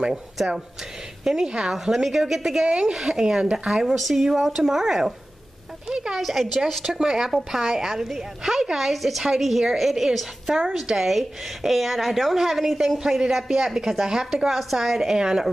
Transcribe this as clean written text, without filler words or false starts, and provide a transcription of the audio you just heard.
So anyhow, let me go get the gang, and I will see you all tomorrow. Okay guys, I just took my apple pie out of the oven. Hi guys, it's Heidi here. It is Thursday and I don't have anything plated up yet because I have to go outside and